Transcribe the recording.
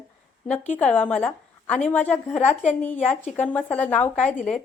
नक्की कळवा मला. आणि माझ्या घरातल्यांनी या चिकन मसाला नाव काय दिले?